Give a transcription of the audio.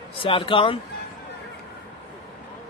Serkan.